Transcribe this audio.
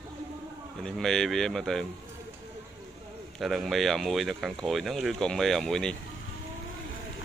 នេះមេវាមើលទៅតែនឹងមេអាមួយនៅខាងក្រោយហ្នឹងឬក៏មេអាមួយនេះ។